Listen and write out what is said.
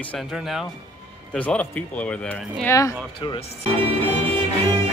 Center now. There's a lot of people over there anyway. Yeah. A lot of tourists.